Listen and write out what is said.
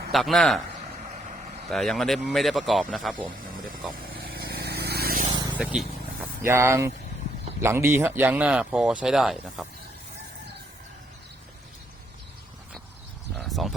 ตักหน้า แต่ยังไม่ได้ประกอบนะครับผมยังไม่ได้ประกอบ สกินะครับยาง หลังดีฮะยางหน้าพอใช้ได้นะครับ